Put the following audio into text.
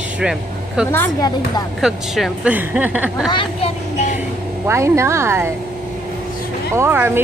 Shrimp. We're not getting them. Cooked shrimp. We're not getting them. Why not? Or maybe.